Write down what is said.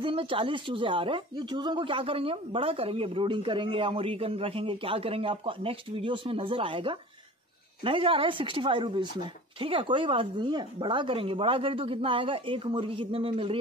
दिन में 40 चूजे आ रहे हैं। ये चूज़ों को क्या करेंगे हम, बड़ा करेंगे, ब्रूडिंग करेंगे या मुर्गी रखेंगे, क्या करेंगे आपको नेक्स्ट वीडियोस में नजर आएगा। नहीं जा रहा है 65 रुपीज़ में, ठीक है, कोई बात नहीं है, बड़ा करेंगे। बड़ा करें तो कितना आएगा, एक मुर्गी कितने में मिल रही है।